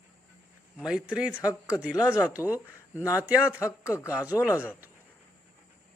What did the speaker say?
मैत्रीत हक्क दिला जातो, नात्यात हक्क गाजवला जातो.